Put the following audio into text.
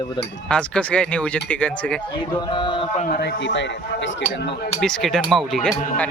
आज कसं काय नियोजन तिघांचं काय? ही दोन पळणार आहे ती पायऱ्या, बिस्किट आणि माऊली. बिस्किट आणि माऊली का? आणि